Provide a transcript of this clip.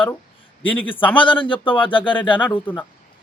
దీనికి సమాధానం చెప్తావా జగ్గారెడ్డి అని అడుగుతున్నా.